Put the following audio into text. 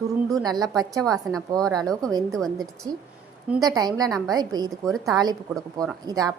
சுருண்டு நல்லா பச்சை வாசனை போகிற அளவுக்கு வெந்து வந்துடுச்சு. இந்த டைமில் நம்ம இப்போ இதுக்கு ஒரு தாளிப்பு கொடுக்க போகிறோம். இதை.